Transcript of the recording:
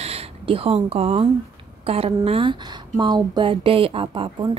di Hong Kong, karena mau badai apapun,